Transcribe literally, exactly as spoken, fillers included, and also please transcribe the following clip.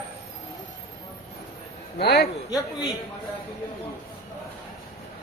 નાય. એકવીસ.